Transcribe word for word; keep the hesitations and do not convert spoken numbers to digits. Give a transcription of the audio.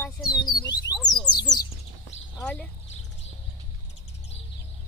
Achando ele muito fogoso. Olha.